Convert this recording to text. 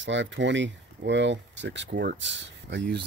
520 oil, 6 quarts. I use